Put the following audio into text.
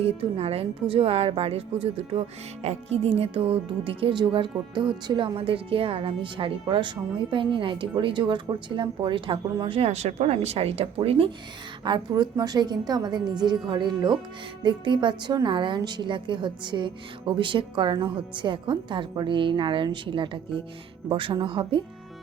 যেহেতু নারায়ণ পুজো আর বাড়ির পুজো দুটো একই দিনে, তো দুদিকের জোগাড় করতে হচ্ছিল আমাদেরকে। আর আমি শাড়ি পরার সময় পাইনি, নাইটি পরেই জোগাড় করছিলাম। পরে ঠাকুরমশাই আসার পর আমি শাড়িটা পরিনি। আর পুরোহিত মশাই কিন্তু আমাদের নিজেরই ঘরের লোক। দেখতেই পাচ্ছ নারায়ণ শিলাকে হচ্ছে অভিষেক করানো হচ্ছে এখন, তারপরে এই নারায়ণ শিলাটাকে বসানো হবে।